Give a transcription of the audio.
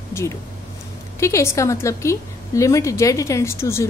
0। ठीक है, इसका मतलब कि limit z tends to 0।